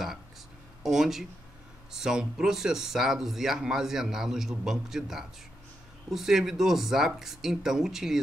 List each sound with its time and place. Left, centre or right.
0.8 s speech: centre